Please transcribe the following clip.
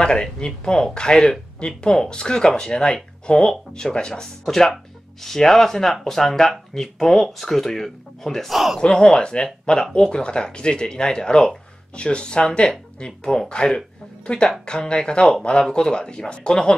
中で日本を変える、日本を救うかもしれない本を紹介します。こちら、幸せなお産が日本を救うという本です。この本はですね、まだ多くの方が気づいていないであろう、出産で日本を変えるといった考え方を学ぶことができます。この本。